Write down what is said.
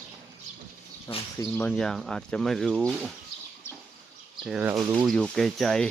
บางสิ่งบางอย่างอาจจะไม่รู้ แต่เรารู้อยู่แก่ใจ